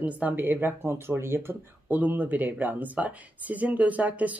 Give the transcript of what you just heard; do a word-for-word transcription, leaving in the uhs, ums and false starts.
Bir evrak kontrolü yapın. Olumlu bir evrağınız var. Sizin de özellikle